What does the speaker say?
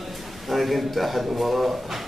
أنا كنت أحد أمراء.